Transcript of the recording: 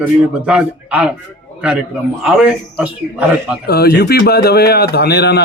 કરીને બધા જ આ કાર્યક્રમમાં આવે. અસ્તુ, ભારત માતા. યુપી બાદ હવે આ ધાનેરાના.